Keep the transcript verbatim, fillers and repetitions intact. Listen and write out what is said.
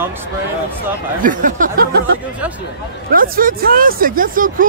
Spray and stuff. I remember, I remember like it was yesterday. That's fantastic. That's so cool.